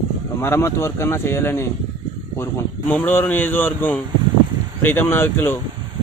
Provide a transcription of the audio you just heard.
మరమ్మతు వర్క్ అన్నా చేయాలని కోరుకుంటున్నాం. ముమ్మిడివరం నియోజకవర్గం ప్రీతం నాయకులు.